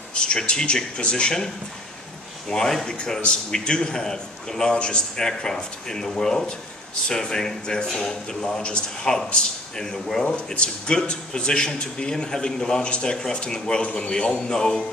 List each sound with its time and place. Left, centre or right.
0.1 s a man's voice: left
2.5 s speech: centre
10.2 s a man's voice: left